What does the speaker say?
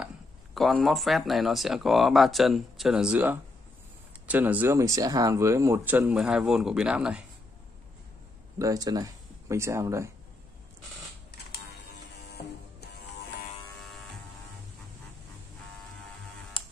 Con MOSFET này nó sẽ có 3 chân, chân ở giữa. Chân ở giữa mình sẽ hàn với một chân 12V của biến áp này. Đây, chân này mình sẽ hàn vào đây.